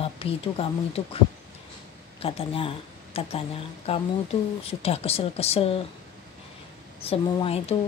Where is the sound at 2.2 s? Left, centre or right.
Left.